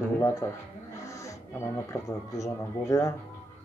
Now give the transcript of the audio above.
Latach. Ja mam naprawdę dużo na głowie.